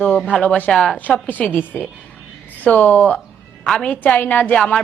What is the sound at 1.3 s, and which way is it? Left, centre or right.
A woman's voice, left.